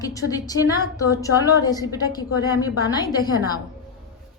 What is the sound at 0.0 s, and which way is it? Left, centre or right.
A woman's voice, centre.